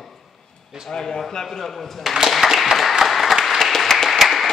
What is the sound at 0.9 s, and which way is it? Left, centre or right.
A man's voice, left.